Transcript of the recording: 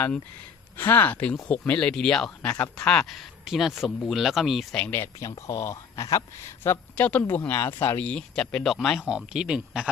ณ 5-6 เมตรเลยทีเดียวนะครับ ถ้าที่นั่นสมบูรณ์แล้วก็มีแสงแดดเพียงพอนะครับสำหรับเจ้าต้นบุหงาสาลีจัดเป็นดอกไม้หอมที่หนึ่งนะครับ